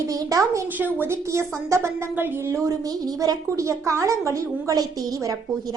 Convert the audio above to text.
வேண்டாம் என்று ஒதுக்கிய சொந்த பந்தங்கள் எல்லோருமே இனி வரக்கூடிய காலங்களில் உங்களை தேடி வரப்போகிறார்.